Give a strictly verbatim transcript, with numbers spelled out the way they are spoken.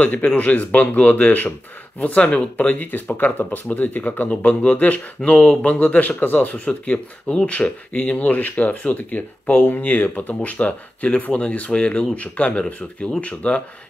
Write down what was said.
А теперь уже и с Бангладешем. Вот сами вот пройдитесь по картам, посмотрите, как оно Бангладеш. Но Бангладеш оказался все-таки лучше и немножечко все-таки поумнее, потому что телефоны они свояли лучше, камеры все-таки лучше, да.